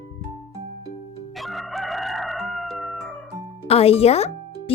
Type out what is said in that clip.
А я.